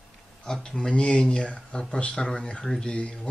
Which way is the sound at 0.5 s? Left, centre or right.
Left.